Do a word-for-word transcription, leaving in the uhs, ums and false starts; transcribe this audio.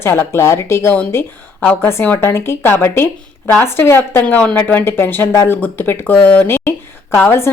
చాలా క్లారిటీగా ఉంది అవకాశం ఇవ్వటానికి. కాబట్టి రాష్ట్ర వ్యాప్తంగా ఉన్నటువంటి పెన్షన్దారులు గుర్తుపెట్టుకొని కావలసిన.